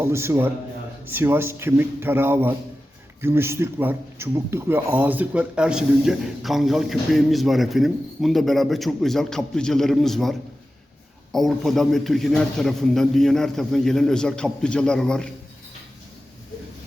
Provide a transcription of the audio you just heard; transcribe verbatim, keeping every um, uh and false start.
Alısı var. Sivas kemik tarağı var. Gümüşlük var. Çubukluk ve ağızlık var. Her şeyden önce kangal köpeğimiz var efendim. Bunda beraber çok özel kaplıcalarımız var. Avrupa'dan ve Türkiye'nin her tarafından, dünyanın her tarafından gelen özel kaplıcalar var.